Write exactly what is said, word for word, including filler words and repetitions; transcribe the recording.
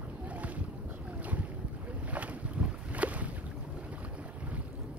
(no speech)